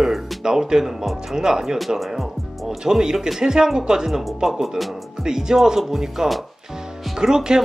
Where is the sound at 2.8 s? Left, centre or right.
Right.